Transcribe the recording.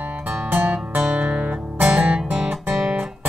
(no speech)